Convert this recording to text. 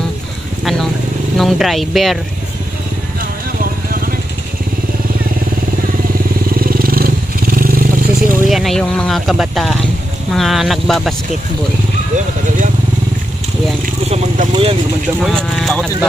Ano, nung driver. Magsisiuwian na yung mga kabataan, mga nagbabasketball. Matagal yan. Yan. Sa Mandamo yan, Mandamo yan. Mga